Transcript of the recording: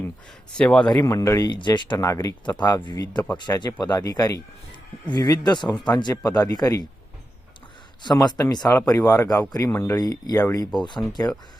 सेवाधारी मंडळी, ज्येष्ठ नागरिक तथा विविध पक्षाचे पदाधिकारी, विविध संस्थांचे पदाधिकारी, समस्त मिसाळ परिवार, गावकरी मंडळी यावेळी बहुसंख्य.